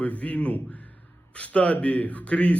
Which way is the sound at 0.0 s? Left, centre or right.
Left.